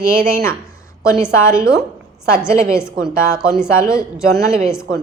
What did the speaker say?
ఏదైనా కొన్నిసార్లు సజ్జలు వేసుకుంటా, కొన్నిసార్లు జొన్నలు వేసుకుంటా.